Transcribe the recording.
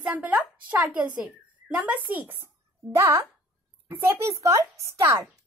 Example of circle shape. Number 6, the shape is called star.